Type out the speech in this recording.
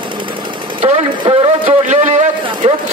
दोन पोरं जोडलेली आहेत. हे.